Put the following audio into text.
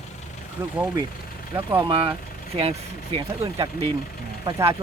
คือโควิด แล้วก็มาเสียงสะอื้นจากดินประชาชน